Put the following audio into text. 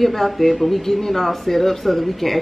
About that, but we getting it all set up so that we can